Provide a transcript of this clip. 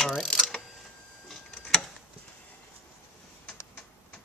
All right.